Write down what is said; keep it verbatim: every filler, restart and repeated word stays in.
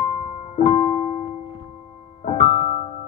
(no speech)